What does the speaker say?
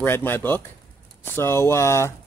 Read my book. So,